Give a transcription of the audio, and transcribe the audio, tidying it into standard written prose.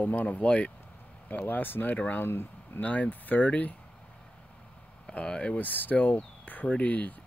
Amount of light. Last night around 9:30, it was still pretty